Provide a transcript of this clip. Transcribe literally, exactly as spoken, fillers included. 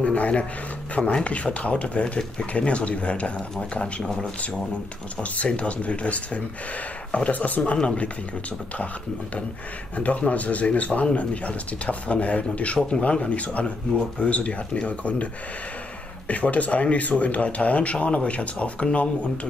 In eine vermeintlich vertraute Welt, wir, wir kennen ja so die Welt der amerikanischen Revolution und aus zehntausend Wildwestfilmen, aber das aus einem anderen Blickwinkel zu betrachten und dann, dann doch mal zu sehen, es waren nicht alles die tapferen Helden und die Schurken waren gar nicht so alle nur böse, die hatten ihre Gründe. Ich wollte es eigentlich so in drei Teilen schauen, aber ich hatte es aufgenommen und